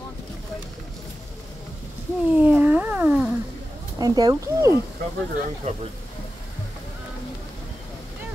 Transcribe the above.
Yeah. And doggy. Covered or uncovered?